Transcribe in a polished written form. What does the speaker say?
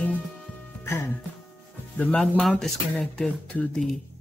Pan. The mag mount is connected to the